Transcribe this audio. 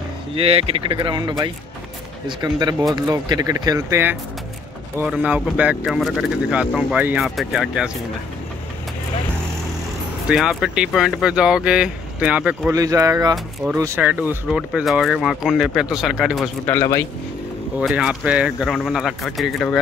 ये है cricket ground भाई, इसके अंदर बहुत लोग क्रिकेट खेलते हैं। और मैं आपको बैक कैमरा करके दिखाता हूँ भाई यहाँ पे क्या क्या सीन है। तो यहाँ पे टी पॉइंट पे जाओगे तो यहाँ पे कॉलेज आएगा, और उस साइड उस रोड पे जाओगे वहाँ कोने पे तो सरकारी हॉस्पिटल है भाई। और यहाँ पे ग्राउंड बना रखा क्रिकेट वगैरह।